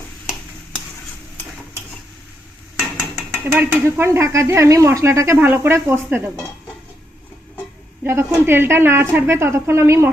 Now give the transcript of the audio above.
এবার কিছুক্ষণ ঢাকা দিয়ে আমি মশলাটাকে ভালো করে কষতে দেবো। যতক্ষণ তেলটা না ছাড়বে ততক্ষণ আমি